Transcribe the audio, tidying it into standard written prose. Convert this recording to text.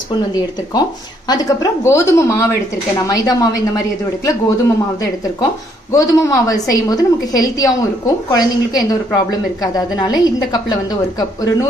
Spoon வந்து எடுத்திருக்கோம். அதுக்கப்புறம் கோதுமை மாவு எடுத்திருக்கேன். நான் மைதா மாவு இந்த மாதிரி எதுவும் எடுக்கல, கோதுமை மாவு தான் எடுத்திருக்கோம். கோதுமை மாவு செய்யும் போது நமக்கு ஹெல்த்தியாகவும் இருக்கும், குழந்தைங்களுக்கும் எந்த ஒரு ப்ராப்ளம் இருக்காது. அதனால இந்த கப்ல வந்து ஒரு கப், ஒரு 100